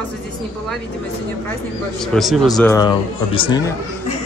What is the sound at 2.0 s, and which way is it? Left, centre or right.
Speech, centre.